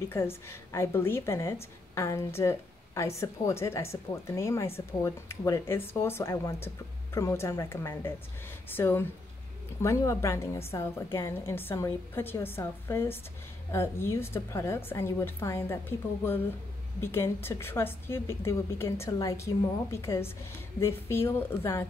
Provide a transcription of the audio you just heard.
Because I believe in it and I support it. I support the name, I support what it is for, so I want to promote and recommend it. So when you are branding yourself, again, in summary, put yourself first, use the products, and you would find that people will begin to trust you. They will begin to like you more because they feel that